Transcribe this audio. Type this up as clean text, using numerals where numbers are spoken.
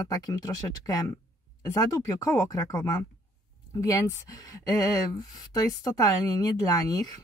Takim troszeczkę zadupiu koło Krakowa, więc to jest totalnie nie dla nich.